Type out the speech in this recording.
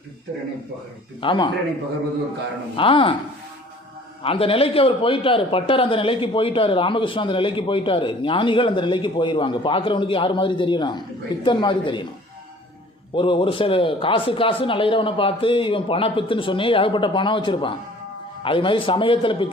பித்தரனை பகர். ஆமா. பித்தரனை பகர்வது ஒரு காரணம். அந்த நிலைக்கு அவர் போயிட்டார். பட்டர் அந்த நிலைக்கு போயிட்டார். ராமகிருஷ்ணன் அந்த நிலைக்கு போயிட்டார். ஞானிகள் அந்த நிலைக்கு போயிடுவாங்க. பார்க்குறவனுக்கு யார் மாதிரி தெரியணும்? பித்தன் மாதிரி தெரியணும். ஒரு சில காசு காசு நலையிறவனை பார்த்து இவன் பண பித்துன்னு சொன்னே ஏகப்பட்ட பணம் வச்சுருப்பான். அதே மாதிரி சமயத்தில்.